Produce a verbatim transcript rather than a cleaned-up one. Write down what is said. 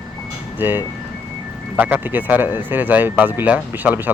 যে ঢাকা থেকে ছেড়ে যায় বাসগুলা, বিশাল বিশাল।